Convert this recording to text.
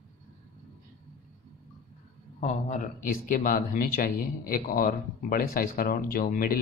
और इसके बाद हमें चाहिए एक और बड़े साइज़ का रॉड जो मिडिल।